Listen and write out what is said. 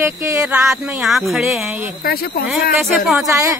के रात में यहाँ खड़े हैं, ये कैसे पहुँचाए?